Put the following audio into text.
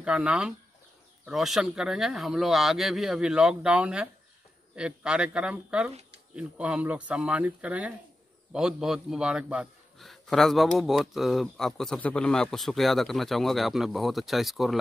का नाम रोशन करेंगे। हम लोग आगे भी, अभी लॉकडाउन है, एक कार्यक्रम कर इनको हम लोग सम्मानित करेंगे। बहुत बहुत मुबारकबाद। फराज बाबू, बहुत आपको सबसे पहले मैं आपको शुक्रिया अदा करना चाहूँगा कि आपने बहुत अच्छा स्कोर।